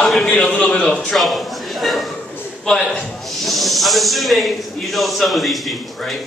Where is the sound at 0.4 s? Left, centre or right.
Centre.